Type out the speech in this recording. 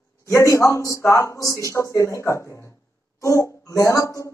यदि हम उस काम को सिस्टम से नहीं करते हैं तो मेहनत तो।